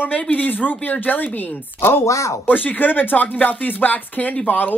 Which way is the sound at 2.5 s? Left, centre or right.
Left.